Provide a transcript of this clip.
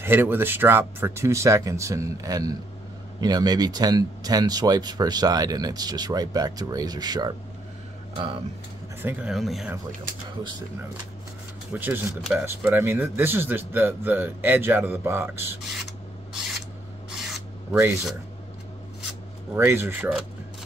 Hit it with a strop for 2 seconds and you know, maybe 10 swipes per side, and it's just right back to razor sharp. I think I only have like a post-it note, which isn't the best, but I mean, this is the edge out of the box. Razor sharp.